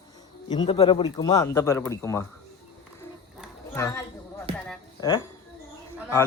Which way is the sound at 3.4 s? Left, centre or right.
Centre.